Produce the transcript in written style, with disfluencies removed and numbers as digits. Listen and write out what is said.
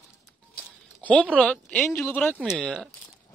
Kobra Angel'ı bırakmıyor ya.